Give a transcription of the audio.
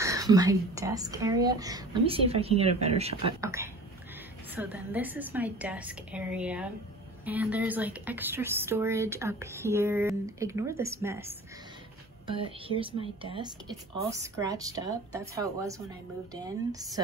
My desk area. Let me see if I can get a better shot. Okay, so then this is my desk area, and there's like extra storage up here. Ignore this mess, but here's my desk. It's all scratched up. That's how it was when I moved in. So.